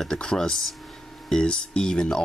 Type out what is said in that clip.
The crust is even.